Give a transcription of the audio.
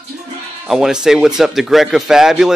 I want to say what's up to Greca Fabulous.